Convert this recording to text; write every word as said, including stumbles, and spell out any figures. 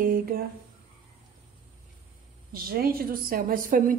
Gente do céu, mas foi muito.